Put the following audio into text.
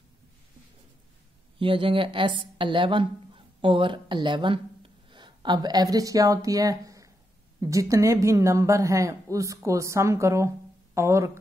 ये आ जाएंगे S11 over 11। अब एवरेज क्या होती है, जितने भी नंबर हैं उसको सम करो और।